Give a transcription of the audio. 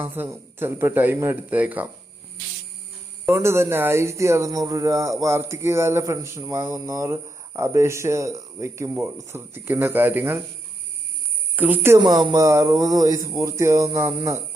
മാസം ചിലപ്പോൾ ടൈം എടുത്തേക്കാം. അതുകൊണ്ട് തന്നെ 1600 രൂപ വാർദ്ധക്യകാല പെൻഷൻ വാങ്ങുന്നവർ അപേക്ഷ വയ്ക്കുമ്പോൾ ശ്രദ്ധിക്കേണ്ട കാര്യങ്ങൾ: കൃത്യമാകുമ്പോൾ 60 വയസ്സ് പൂർത്തിയാകുന്ന അന്ന്.